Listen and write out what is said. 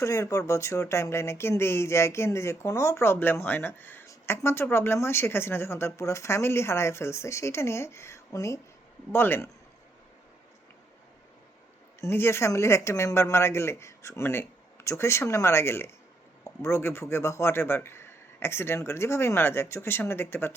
বছরের পর বছর টাইমলাইনে কেন্দেই যায়, কেন্দ্রে যায়, কোনো প্রবলেম হয় না। একমাত্র প্রবলেম হয় শেখ হাসিনা যখন তার পুরো ফ্যামিলি হারায় ফেলছে, সেইটা নিয়ে উনি বলেন। নিজের ফ্যামিলির একটা মেম্বার মারা গেলে, মানে চোখের সামনে মারা গেলে, রোগে ভুগে বা what ever accident করে যেভাবেই মারা যাক, চোখের সামনে দেখতে পাচ্ছে।